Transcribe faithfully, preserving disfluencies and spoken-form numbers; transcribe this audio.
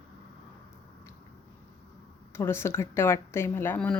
थोडंसं घट्ट वाटतं आहे मला म्हणून.